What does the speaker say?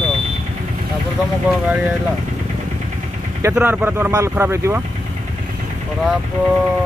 ତାପରେ ଦମକଳ ଗାଡ଼ି ଆଇଲା। କେତେ ଟଙ୍କାର ପରେ ତୁମର ମାଲ ଖରାପ ହେଇଥିବ? ଖରାପ।